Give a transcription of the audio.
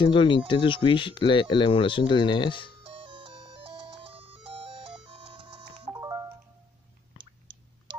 Siendo el Nintendo Switch la emulación del NES.